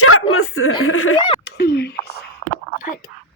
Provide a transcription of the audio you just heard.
Çarpması. Hadi.